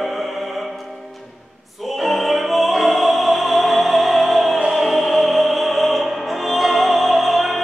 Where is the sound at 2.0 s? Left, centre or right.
Centre.